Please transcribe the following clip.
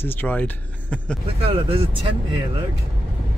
Is dried. Look how look, there's a tent here, look.